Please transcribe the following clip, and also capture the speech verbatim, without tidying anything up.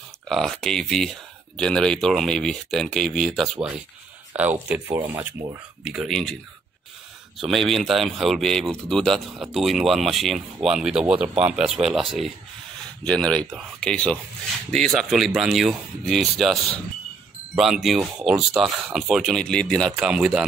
uh, K V generator, or maybe ten K V. That's why I opted for a much more bigger engine. So maybe in time I will be able to do that, a two in one machine, one with a water pump as well as a generator. Okay, so this is actually brand new. This is just brand new old stock. Unfortunately, it did not come with an